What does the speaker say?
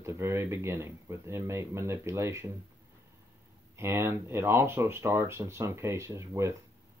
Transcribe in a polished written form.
At the very beginning with inmate manipulation. And it also starts in some cases with